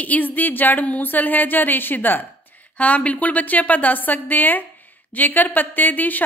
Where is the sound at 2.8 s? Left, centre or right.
Left.